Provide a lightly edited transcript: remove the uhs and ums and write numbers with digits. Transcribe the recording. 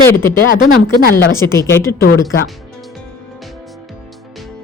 എടുത്തിട്ട് അത് നമുക്ക് നല്ല വശത്തേക്കായിട്ട് ഇട്ട് കൊടുക്കാം.